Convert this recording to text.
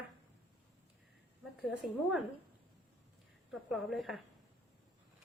มะเขือสีม่วง กรอบๆเลยค่ะ